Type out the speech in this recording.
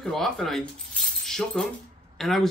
It off and I shook them, and I was